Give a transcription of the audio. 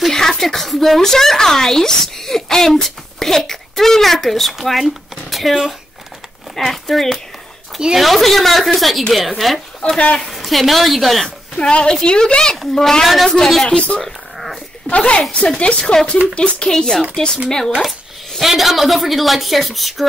We have to close our eyes and pick three markers. 1, 2, 3. And those are your markers that you get, okay? Okay. Okay, Miller, you go now. If you get brown, if you don't know who these people are. Okay, so this Colton, this Casey, this Miller. And don't forget to like, share, subscribe.